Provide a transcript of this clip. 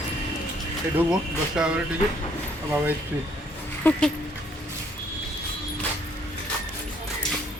এই ঢুকবো, 10 টাকা করে টিকিট, আর বাবা ফ্রি।